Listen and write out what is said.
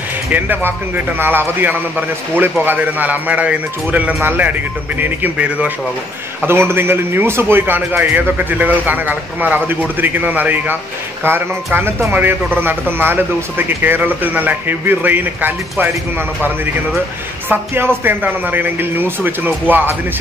എന്റെ വാക്കും കേട്ട് നാളെ അവധിയാണെന്നും പറഞ്ഞ് സ്കൂളിൽ പോകാതിരുന്നാൽ അമ്മയുടെ കയ്യിൽ നിന്ന് ചൂരലിന് നല്ല അടി കിട്ടും, പിന്നെ എനിക്കും പേരുദോഷമാകും. അതുകൊണ്ട് നിങ്ങൾ ന്യൂസ് പോയി കാണുക, ഏതൊക്കെ ജില്ലകൾക്കാണ് കളക്ടർമാർ അവധി കൊടുത്തിരിക്കുന്നതെന്ന് അറിയുക. കാരണം കനത്ത മഴയെ തുടർന്ന് അടുത്ത 4 ദിവസത്തേക്ക് കേരളത്തിൽ നല്ല ഹെവി റെയിൻ കലിപ്പായിരിക്കും എന്നാണ് പറഞ്ഞിരിക്കുന്നത്. സത്യാവസ്ഥ എന്താണെന്ന് അറിയണമെങ്കിൽ ന്യൂസ് വെച്ച് നോക്കുക. അതിന്.